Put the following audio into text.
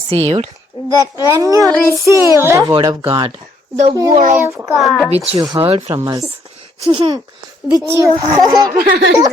Received That when you received the word of God, the word of God, which you heard from us, which you heard.